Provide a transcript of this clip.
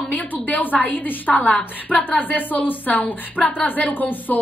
Momento Deus ainda está lá para trazer solução, para trazer o consolo.